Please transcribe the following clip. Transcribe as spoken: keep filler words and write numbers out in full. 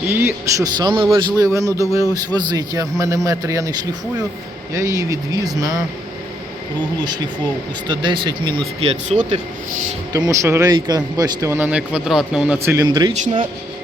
І що саме важливе, ну, довелось возити. Я, в мене метр, я не шліфую, я її відвіз на круглу шліфовку сто десять мінус п'ять сотих. Тому що рейка, бачите, вона не квадратна, вона циліндрична.